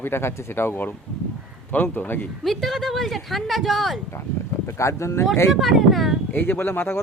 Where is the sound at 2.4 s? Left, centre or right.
Centre.